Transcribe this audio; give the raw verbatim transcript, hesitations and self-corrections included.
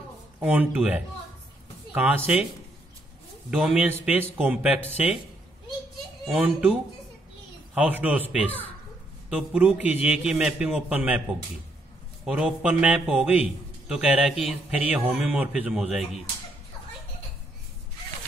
On to है। कहाँ से? Domain space compact से on to Hausdorff space. तो प्रूव कीजिए कि mapping open map होगी, और ओपन मैप हो गई तो कह रहा है कि फिर ये होमोमॉर्फिज्म हो जाएगी।